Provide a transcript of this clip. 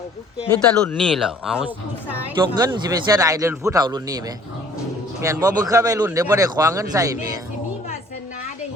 มีแต่รุ่นนี้แหล้วเอา จกเงินสิไปเสียดายเลยผู้เฒ่ารุ่นนี้ไหม แม่นบ่บ่เคยไปรุ่นเดี๋ยวบ่ได้ขอเงินใส่แหม สิมีวาสนาได้